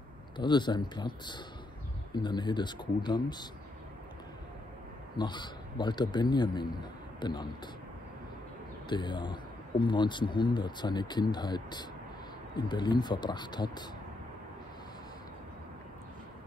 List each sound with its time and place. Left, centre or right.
0.4 s speech: centre
5.1 s speech: centre
8.8 s speech: centre